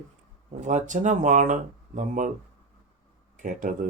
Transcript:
വചനമാണ് നമ്മൾ കേട്ടത്.